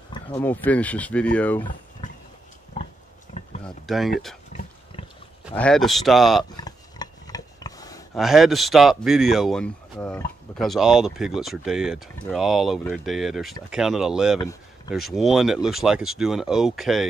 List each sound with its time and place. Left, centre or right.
0.1 s speech: centre
3.6 s speech: centre
4.5 s water: left
5.6 s speech: centre
6.5 s a sound: centre
8.1 s speech: centre